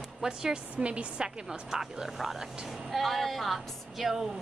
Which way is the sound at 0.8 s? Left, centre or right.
Right.